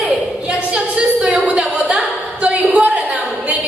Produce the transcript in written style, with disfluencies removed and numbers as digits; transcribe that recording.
Якщо чистою буде вода, то й горе нам не.